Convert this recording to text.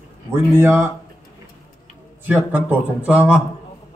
Vawinia chhiat kan tawh chungchanga.